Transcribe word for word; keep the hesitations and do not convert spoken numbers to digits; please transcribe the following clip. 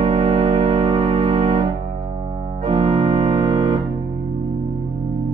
(no speech)